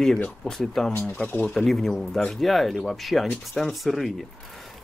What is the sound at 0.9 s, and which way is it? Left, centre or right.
Speech, left.